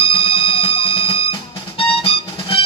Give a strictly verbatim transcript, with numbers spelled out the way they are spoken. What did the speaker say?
(no speech)